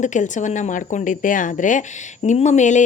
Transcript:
ಕೆಲಸವನ್ನು ಮಾಡಿಕೊಂಡಿದ್ದೆ ಆದರೆ ನಿಮ್ಮ ಮೇಲೆ.